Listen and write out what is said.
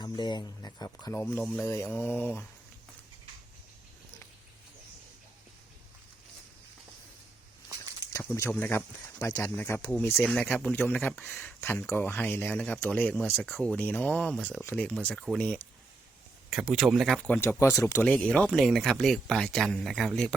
น้ำแดงนะครับ ขนมนมเลยโอ้ ครับคุณผู้ชมนะครับป้าจันนะครับ ผู้มีเซนส์นะครับคุณผู้ชมนะครับท่านก็ให้แล้วนะครับ ตัวเลขเมื่อสักครู่นี้เนาะตัวเลขเมื่อสักครู่นี้ ครับผู้ชมนะครับก่อนจบก็สรุปตัวเลขอีกรอบหนึ่งนะครับ เลขป้าจันนะครับเลข